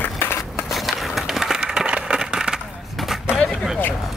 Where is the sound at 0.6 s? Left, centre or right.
Centre.